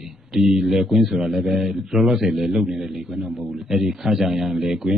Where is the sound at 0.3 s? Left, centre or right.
Centre.